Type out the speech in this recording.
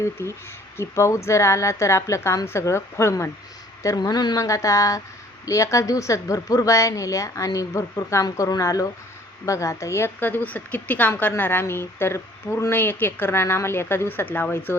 होती की पाऊस जर आला तर आपलं काम सगळं खोळंबन. तर म्हणून मग आता एकाच दिवसात भरपूर बाया नेल्या आणि भरपूर काम करून आलो. बघा आता एका दिवसात किती काम करणार आम्ही, तर पूर्ण एक एकर रान आम्हाला एका दिवसात लावायचं.